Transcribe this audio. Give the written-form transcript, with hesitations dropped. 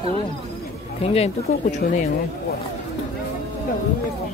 굉장히 두껍고 좋네요.